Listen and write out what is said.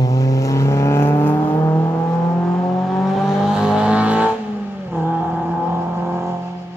(no speech)